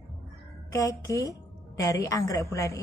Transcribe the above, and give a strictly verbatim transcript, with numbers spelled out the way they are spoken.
Keiki dari anggrek bulan.